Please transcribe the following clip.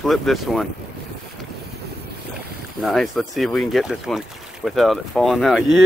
Flip this one. Nice, let's see if we can get this one without it falling out.